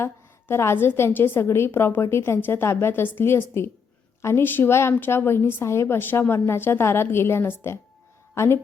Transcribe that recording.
तर आजच त्यांची सगळी प्रॉपर्टी त्यांच्या ताब्यात असली असती आणि शिवाय आमच्या वहिनीसाहेब अशा मरणाच्या दारात गेल्या नसत्या. आणि.